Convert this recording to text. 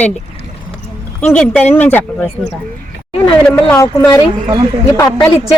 ఇంకెంతని మేము చెప్పవలసింది. నాది నిమ్మల లావుకుమారి. ఈ పట్టాలు ఇచ్చే.